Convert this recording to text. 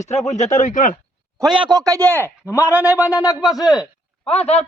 મિશ્રા જતા રહો ઈકણ. ખોળિયા કોક કહી દે, મારે નહીં બને નક બસ. હા.